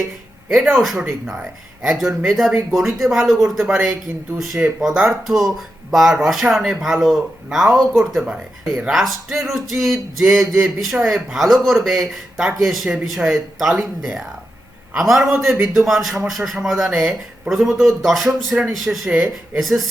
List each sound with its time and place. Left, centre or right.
0.4 s speech: centre
0.7 s speech: centre